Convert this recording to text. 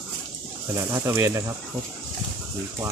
ขณะลาดตระเวนนะครับพบ หมีควาย